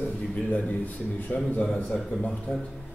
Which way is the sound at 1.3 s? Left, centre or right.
Left.